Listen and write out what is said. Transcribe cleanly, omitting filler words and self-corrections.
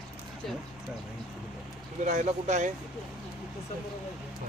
तुम्ही राहायला कुठं आहे?